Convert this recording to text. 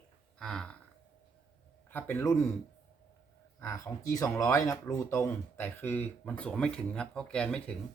ถ้าเป็นรุ่น ของ G 200นะครับรูตรง แต่คือมันสวมไม่ถึงนะครับ เพราะแกนไม่ถึง